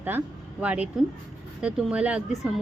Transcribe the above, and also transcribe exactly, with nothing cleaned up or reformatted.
आता वाडीतून तर तुम्हाला अगदी समोर.